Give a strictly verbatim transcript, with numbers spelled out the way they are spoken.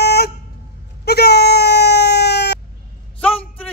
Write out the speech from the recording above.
संतरी।